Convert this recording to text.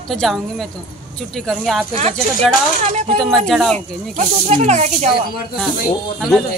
तो जाऊंगी मैं, तो छुट्टी करूंगी। आपके जचे तो जड़ाओ, नहीं तो मत जड़ाओ के नहीं। दूसरे को लगा के जाओ। हाँ।